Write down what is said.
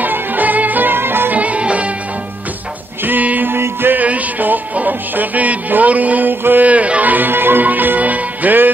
کی می‌گه عشق و عاشقی دروغه؟